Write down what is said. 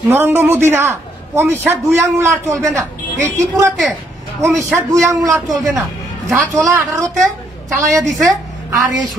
নরেন্দ্র মোদী না, অমিত শাহ দুই আঙুল আর চলবে না। এই ত্রিপুরাতে অমিত শাহ দুই আঙুল আর চলবে না। যা চলা 18-তে চালাইয়া দিছে। আর এই।